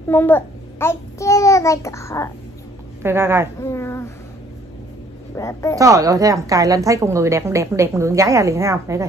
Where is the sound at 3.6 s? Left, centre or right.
Centre.